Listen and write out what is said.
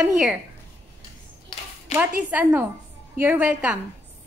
Come here. What is ano? You're welcome.